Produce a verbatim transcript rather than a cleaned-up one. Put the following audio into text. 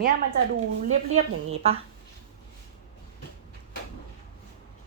เนี่ยมันจะดูเรียบๆอย่างนี้ปะ